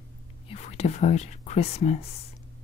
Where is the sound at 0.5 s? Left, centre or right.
Left.